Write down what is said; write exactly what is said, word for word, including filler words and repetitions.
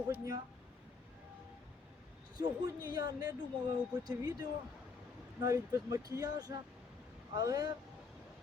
Дня. Сьогодні я не думала робити відео, навіть без макіяжа, але